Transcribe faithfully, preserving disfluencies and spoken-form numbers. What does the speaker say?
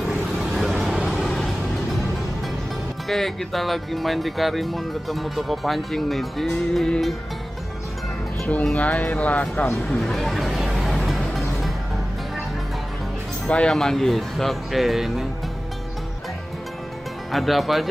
Oke, kita lagi main di Karimun, ketemu toko pancing nih di Sungai Lakam. Paya Manggis. Oke, ini ada apa aja?